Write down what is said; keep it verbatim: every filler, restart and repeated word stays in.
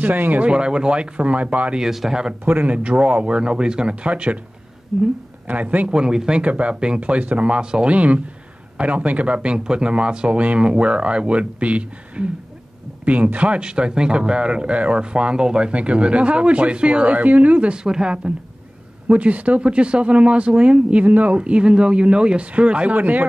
Saying is what I would like for my body is to have it put in a drawer where nobody's going to touch it. Mm-hmm. And I think when we think about being placed in a mausoleum, I don't think about being put in a mausoleum where I would be being touched. I think about it, uh, or fondled. I think of it as a Well, how would you feel if place where I you knew this would happen? Would you still put yourself in a mausoleum, even though, even though you know your spirit's not there? I wouldn't put